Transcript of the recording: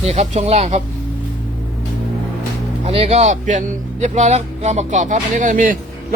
นี่ครับช่วงล่างครับ อันนี้ก็เปลี่ยนเรียบร้อยแล้วกำลังประกอบครับ อันนี้ก็จะมี